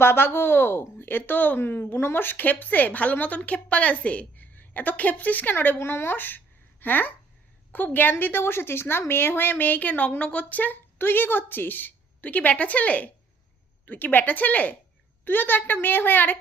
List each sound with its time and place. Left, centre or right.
0.0 s a woman's voice: left